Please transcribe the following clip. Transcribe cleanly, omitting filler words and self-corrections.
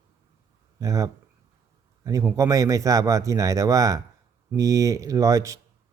นะครับ อันนี้ผมก็ไม่ทราบว่าที่ไหนแต่ว่ามีรอย